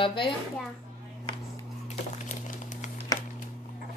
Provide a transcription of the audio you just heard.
Love it? Yeah.